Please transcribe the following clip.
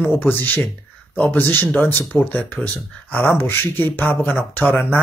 Opposition, the opposition don't support that person. Havambosvike ipapo kana kutaura.